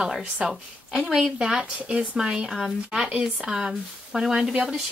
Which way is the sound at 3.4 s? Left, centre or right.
Centre.